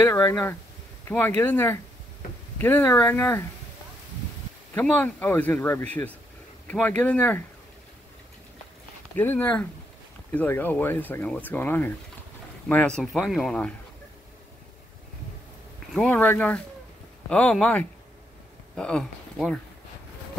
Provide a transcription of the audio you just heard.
Get it, Ragnar. Come on, get in there. Get in there, Ragnar. Come on. Oh, he's going to grab your shoes. Come on, get in there. Get in there. He's like, oh, wait a second. What's going on here? Might have some fun going on. Go on, Ragnar. Oh, my. Uh-oh. Water.